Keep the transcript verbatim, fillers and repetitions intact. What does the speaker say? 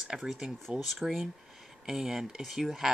Everything full screen, and if you have